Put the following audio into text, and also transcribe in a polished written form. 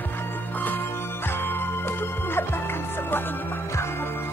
Hatiku untuk mengatakan semua ini padamu.